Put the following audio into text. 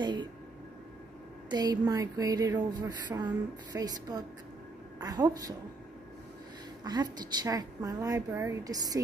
They migrated over from Facebook. I hope so. I have to check my library to see.